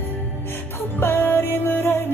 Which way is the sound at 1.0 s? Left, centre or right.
Left.